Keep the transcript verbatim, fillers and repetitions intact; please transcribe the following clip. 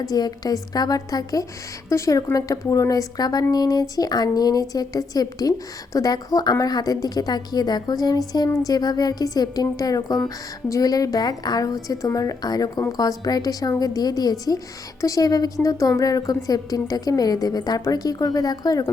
যে একটা স্ক্রাবার থাকে, তো সেরকম একটা পুরনো স্ক্রাবার নিয়ে নিয়েছি আর নিয়ে নিয়েছি একটা সেপটিন। তো দেখো আমার হাতের দিকে তাকিয়ে দেখো যে আমি সেম যেভাবে আর কি সেপটিনটা এরকম জুয়েলারি ব্যাগ আর হচ্ছে তোমার এরকম কসব্রাইটের সঙ্গে দিয়ে দিয়েছি, তো সেইভাবে কিন্তু তোমরা এরকম সেপটিনটাকে মেরে দেবে। তারপরে কি করবে দেখো, এরকম।